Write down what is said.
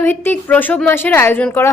ভিত্তিক প্রসব মাসের আয়োজন করা।